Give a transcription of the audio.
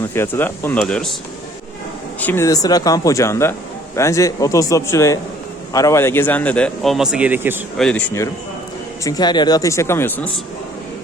Fiyatı da bunu da alıyoruz. Şimdi de sıra kamp ocağında. Bence otostopçu ve arabayla gezende de olması gerekir. Öyle düşünüyorum. Çünkü her yerde ateş yakamıyorsunuz.